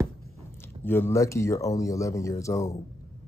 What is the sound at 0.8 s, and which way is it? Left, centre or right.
Speech, centre.